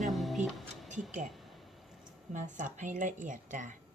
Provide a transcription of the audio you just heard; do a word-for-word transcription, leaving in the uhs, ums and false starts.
นำพริกที่แกะ มาสับให้ละเอียดจ้ะ